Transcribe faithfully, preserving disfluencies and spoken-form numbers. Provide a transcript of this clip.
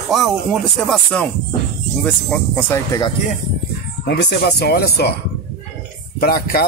Ó, uma observação. Vamos ver se consegue pegar aqui. Uma observação, olha só. Pra cá.